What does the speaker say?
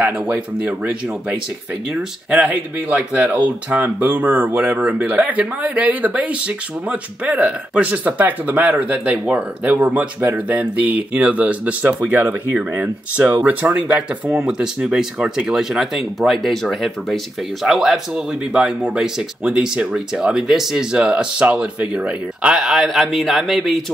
Gotten away from the original basic figures. And I hate to be like that old-time boomer or whatever and be like, back in my day, the basics were much better. But it's just the fact of the matter that they were. They were much better than the, you know, the stuff we got over here, man. So returning back to form with this new basic articulation, I think bright days are ahead for basic figures. I will absolutely be buying more basics when these hit retail. I mean, this is a solid figure right here. I mean, I may be to